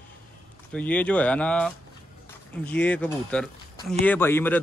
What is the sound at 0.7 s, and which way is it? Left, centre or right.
Speech, centre.